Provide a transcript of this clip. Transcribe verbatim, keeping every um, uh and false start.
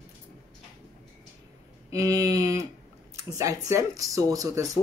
Mm, das ist als Senfsoße oder so.